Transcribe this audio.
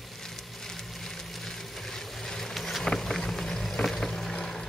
(no speech)